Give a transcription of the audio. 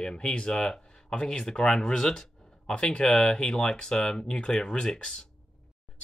Him. I think he's the Grand Wizard. I think he likes nuclear Rizix.